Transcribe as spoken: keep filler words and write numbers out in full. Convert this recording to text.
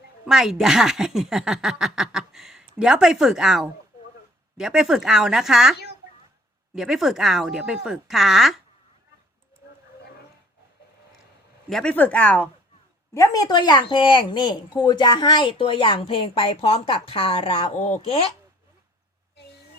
ไม่ได้ เดี๋ยวไปฝึกเอา เดี๋ยวไปฝึกเอานะคะ เดี๋ยวไปฝึกเอา เดี๋ยวไปฝึกขา เดี๋ยวไปฝึกเอา เดี๋ยวมีตัวอย่างเพลงนี่ครูจะให้ตัวอย่างเพลงไปพร้อมกับคาราโอเกะ